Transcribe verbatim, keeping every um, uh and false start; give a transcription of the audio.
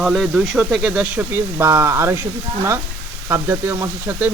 তাহলে দুইশো থেকে দেড়শো পিস বা আড়াইশো পিস পোনা কাপ জাতীয় মাছের সাথে।